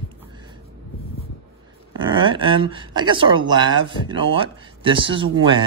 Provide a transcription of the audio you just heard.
All right, and I guess our lav, you know what? This is when